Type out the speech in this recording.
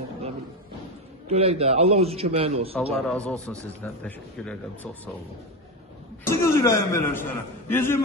Nə bilim. Görək də, Allah özü köməyin olsun. Allah razı olsun sizdən. Təşəkkür edirəm. Çox sağ olun. Qız ürəyim verir sənə. Deyəcəm.